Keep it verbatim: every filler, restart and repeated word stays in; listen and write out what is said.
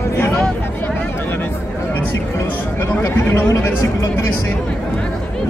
Versículos, perdón, capítulo uno, versículo trece.